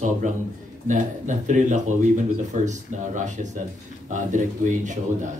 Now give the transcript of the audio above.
Sobrang na-thrill ako even with the first rushes that Direk Dwein showed us.